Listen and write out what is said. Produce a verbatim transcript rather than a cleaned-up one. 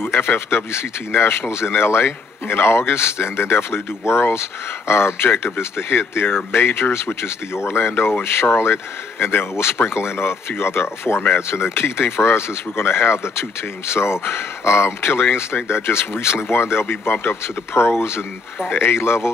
F F W C T Nationals in L A in August, and then definitely do Worlds. Our objective is to hit their majors, which is the Orlando and Charlotte, and then we'll sprinkle in a few other formats. And the key thing for us is we're gonna have the two teams. So um, Killer Instinct that just recently won, they'll be bumped up to the pros and the A level.